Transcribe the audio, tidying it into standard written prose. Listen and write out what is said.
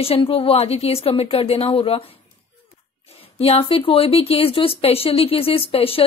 को वो आगे केस कमिट कर देना होगा, या फिर कोई भी केस जो स्पेशली किसी स्पेशल।